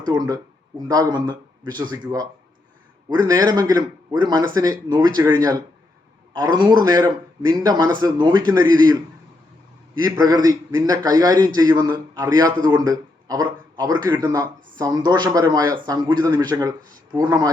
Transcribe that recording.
കൊണ്ട് ഉണ്ടാകുമെന്ന് വിശ്വസിക്കുക. ഒരു നേരമെങ്കിലും ഒരു മനസ്സിനെ നോവിച്ചു കഴിഞ്ഞാൽ 600 നേരം നിന്റെ മനസ്സ് നോവിക്കുന്ന രീതിയിൽ ഈ പ്രകൃതി നിന്നെ കൈകാര്യം ചെയ്യുമെന്ന് അറിയാത്തതുകൊണ്ട് അവർ അവർക്ക് കിട്ടുന്ന സന്തോഷപരമായ സങ്കുചിത നിമിഷങ്ങൾ പൂർണ്ണമായി.